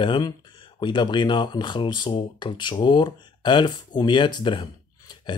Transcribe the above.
درهم، وإلا بغينا نخلصوا 3 شهور 1100 درهم.